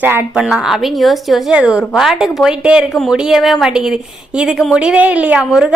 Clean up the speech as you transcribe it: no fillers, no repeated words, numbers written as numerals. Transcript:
Add பண்ணலாம் அப்படின்னு யோசிச்சு யோசிச்சு அது ஒரு பாட்டுக்கு போயிட்டே இருக்கு, முடியவே மாட்டேங்குது. இதுக்கு முடிவே இல்லையா முருகா?